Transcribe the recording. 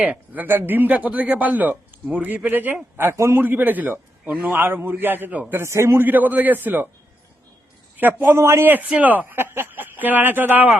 তার ডিমটা কোথা থেকে পারলো? মুরগি পেরেছে। আর কোন মুরগি পেরেছিল? অন্য আরো মুরগি আছে তো। তাহলে সেই মুরগিটা কোথা থেকে এসেছিল? সে পদ মারিয়ে এসেছিল কেলানে তো দাওয়া।